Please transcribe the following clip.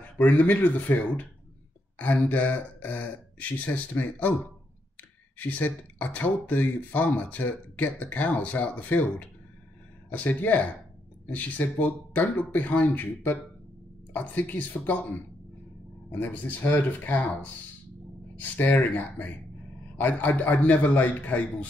We're in the middle of the field, and she says to me, oh, she said, I told the farmer to get the cows out of the field. I said, yeah. And she said, well, don't look behind you, but I think he's forgotten. And there was this herd of cows staring at me. I'd never laid cables.